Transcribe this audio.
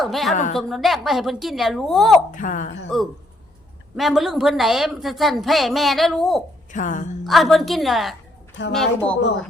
อแม่เอานมสมนมแดงไปให้เพิ่นกินแล้วลูก ค่ะ เออ แม่บ่ลืมเพิ่นไหนสั่นแพ้แม่ได้ลูก ค่ะ เอาให้เพิ่นกินน่ะ แม่ก็บอกเพิ่นว่า